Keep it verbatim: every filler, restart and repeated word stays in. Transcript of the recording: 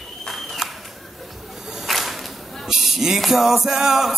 She calls out.